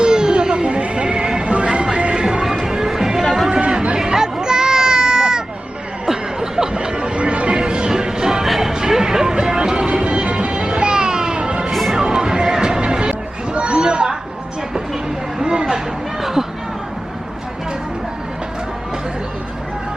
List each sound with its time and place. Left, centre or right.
0.0 s music: centre
2.4 s music: centre
3.5 s a sound: right
6.1 s music: centre
8.4 s music: centre
8.7 s music: centre
11.7 s music: centre
11.9 s music: centre
15.4 s a sound: right
16.2 s a sound: centre